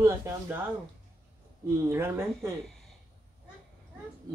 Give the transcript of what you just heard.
Que han dado. Y realmente.